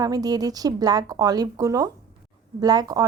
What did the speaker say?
আমি দিয়ে দিচ্ছি ব্ল্যাক অলিভগুলো। ব্ল্যাক।